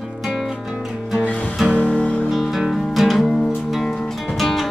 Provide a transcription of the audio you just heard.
(no speech)